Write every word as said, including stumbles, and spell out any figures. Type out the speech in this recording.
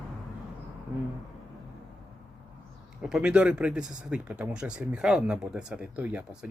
М. Ну, помідори прийдеться садити, потому що якщо Михайловна буде садити, то і я посадю.